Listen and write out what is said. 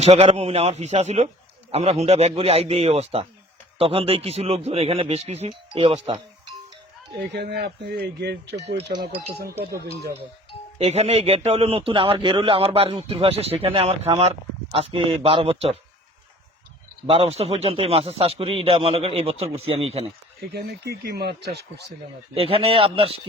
সরকার মমিন আমার ফিসা ছিল, আমরা হুন্ডা ব্যাগ করি আই দিয়ে এই অবস্থা। তখন দেখি কিছু লোকজন এখানে বেশ কিছু এই অবস্থা। এখানে আপনি এই গেট পরিচালনা করতেছেন কতদিন যাবত? এখানে এই গেটটা হলো নতুন, আমার গেট হলো আমার বাড়ির উত্তর পাশে, সেখানে আমার খামার আজকে 12 বছর, 12 বছর পর্যন্ত এই মাছের চাষ করি। এটা মনে করেন এই বছর করছি আমি এখানে। এখানে কি কি মাছ চাষ করছিলেন আপনি? এখানে আপনার।